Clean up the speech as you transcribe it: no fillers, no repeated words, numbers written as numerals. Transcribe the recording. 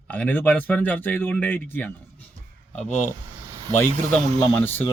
അങ്ങനെ ഇത് പരസ്പരം ചർച്ച ചെയ്തുകൊണ്ടേയിരിക്കുകയാണ്. അപ്പോൾ വൈകൃതമുള്ള മനസ്സുകൾ.